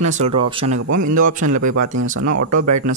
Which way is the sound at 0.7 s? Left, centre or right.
Right.